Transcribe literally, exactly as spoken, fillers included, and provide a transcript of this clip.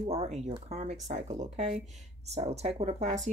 You are in your karmic cycle, okay? So take what applies to you.